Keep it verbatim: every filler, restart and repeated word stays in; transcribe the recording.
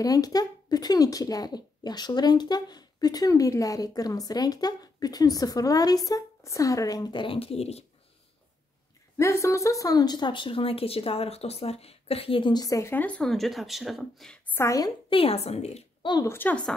Rəngdə, bütün ikiləri yaşıl rəngdə, bütün birləri qırmızı rəngdə, bütün sıfırları isə sarı rəngdə rəngləyirik. Mövzumuzun sonuncu tapşırığına keçid alırıq dostlar. qırx yeddinci səhifənin sonuncu tapşırığı. Sayın və yazın deyir. Olduqca asan.